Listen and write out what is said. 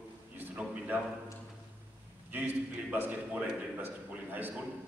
He used to knock me down. Joe used to play basketball. I played basketball in high school.